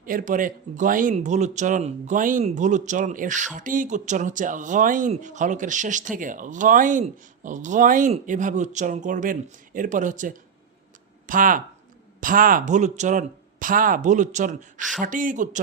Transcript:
এরপরে গইন ভুল উচ্চারণ, গইন ভুল উচ্চারণ, এর সঠিক উচ্চারণ হচ্ছে গইন, হলকের শেষ থেকে গইন, গইন এভাবে উচ্চারণ করবেন। এরপরে হচ্ছে ফা, ফা ভুল উচ্চারণ, ফা ভুল উচ্চারণ, সঠিক উচ্চারণ।